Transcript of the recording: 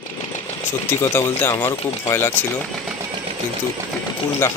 সত্যি কথা বলতে আমারও খুব ভয় লাগছিল, কিন্তু কুকুর দেখা।